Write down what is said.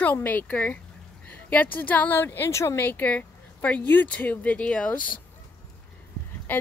Intro Maker. You have to download Intro Maker for YouTube videos. And